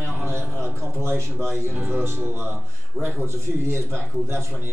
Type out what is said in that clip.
Out on a compilation by Universal Records a few years back called That's When You